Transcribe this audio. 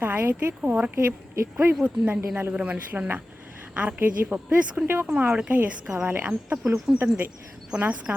కాయ అయితే కూరకి ఎక్కువైపోతుందండి నలుగురు మనుషులున్న. అర కేజీ పప్పు వేసుకుంటే ఒక మామిడికాయ వేసుకోవాలి, అంత పులుపు ఉంటుంది పునాస.